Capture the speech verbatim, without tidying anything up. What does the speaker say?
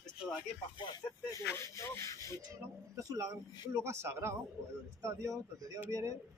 Esto de aquí para jugar al césped, muy bonito, muy chulo. Esto es un, un lugar sagrado, pues donde está Dios, donde Dios viene.